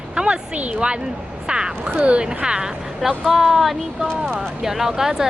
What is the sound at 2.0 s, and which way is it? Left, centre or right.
Speech, right.